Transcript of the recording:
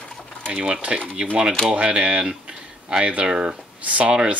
And you want to go ahead and either solder it.